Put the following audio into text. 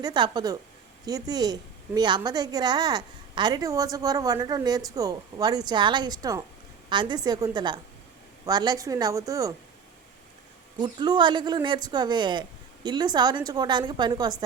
తప్పదు. కీర్తి, మీ అమ్మ దగ్గర అరటి ఊచకూర వండటం నేర్చుకో, వాడికి చాలా ఇష్టం అంది శకుంతల. వరలక్ష్మి నవ్వుతూ, కుట్లు అల్లికలు నేర్చుకోవే, ఇల్లు సవరించుకోవడానికి పనికొస్తాయి.